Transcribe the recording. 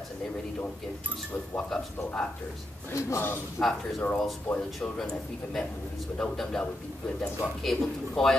And they really don't give two swift walk-ups about actors. Actors are all spoiled children. If we can make movies without them, that would be good. Them got cable to coil.